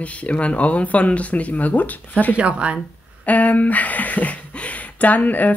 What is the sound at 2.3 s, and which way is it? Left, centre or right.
Speech, right.